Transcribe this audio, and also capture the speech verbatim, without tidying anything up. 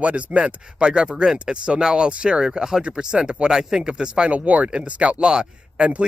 What is meant by reverend. So now I'll share one hundred percent of what I think of this final word in the Scout Law. And please.